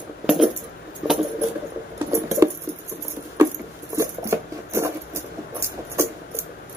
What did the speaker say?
(no speech)